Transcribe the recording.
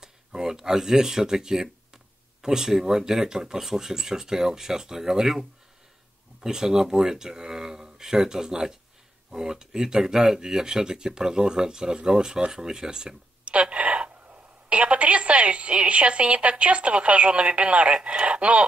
Вот. А здесь все-таки пусть его директор послушает все, что я вам сейчас наговорил, пусть она будет все это знать. Вот. И тогда я все-таки продолжу этот разговор с вашим участием. Я потрясаюсь. Сейчас я не так часто выхожу на вебинары, но